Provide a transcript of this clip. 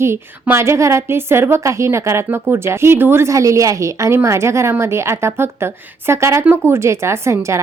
की माझ्या घरातली सर्व काही नकारात्मक ऊर्जा ही दूर झालेली आहे आणि माझ्या घरामध्ये आता फक्त सकारात्मक ऊर्जेचा संचार.